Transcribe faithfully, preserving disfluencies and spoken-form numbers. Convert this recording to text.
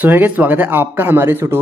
सो है स्वागत है आपका हमारे यूट्यूब।